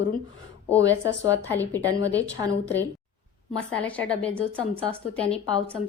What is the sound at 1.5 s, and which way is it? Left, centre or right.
Speech, centre.